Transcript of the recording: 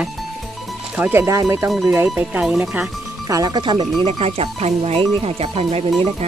เขาจะได้ไม่ต้องเลื้อยไปไกลนะคะ ค่ะแล้วก็ทำแบบนี้นะคะ จับพันไว้นี่ค่ะจับพันไว้แบบนี้นะคะ